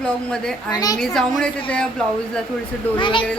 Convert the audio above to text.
ब्लॉगमध्ये आणि मी जाऊन येते त्या ब्लाऊजला थोडीशी डोरी वगैरे.